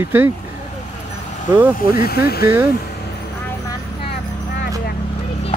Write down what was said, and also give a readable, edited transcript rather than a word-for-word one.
You think? Huh? What do you think, Dan? 5 months 5 เดือน